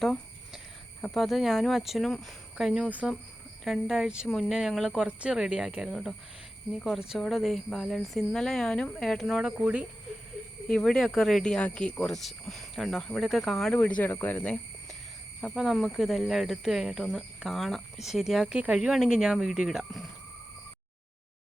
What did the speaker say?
കേട്ടോ. അപ്പോൾ അത് ഞാനും അച്ഛനും കഴിഞ്ഞ ദിവസം 2 ആഴ്ച മുന്നേ ഞങ്ങൾ കുറച്ച് റെഡിയാക്കിയായിരുന്നു കേട്ടോ. ഇനി കുറച്ചുകൂടെ ദേ ബാലൻസ് ഇന്നലെ ഞാനും ഏട്ടനോടെ കൂടി ഇവിടെയൊക്കെ റെഡിയാക്കി കുറച്ച്. കണ്ടോ, ഇവിടെയൊക്കെ കാട് പിടിച്ച് കിടക്കുമായിരുന്നേ. അപ്പോൾ നമുക്കിതെല്ലാം എടുത്തു കഴിഞ്ഞിട്ടൊന്ന് കാണാം. ശരിയാക്കി കഴിയുവാണെങ്കിൽ ഞാൻ വീഡിയോ ഇടാം.